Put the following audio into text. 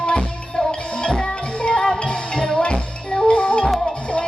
วยสุขร่ำร่ำรวยลูกช่วย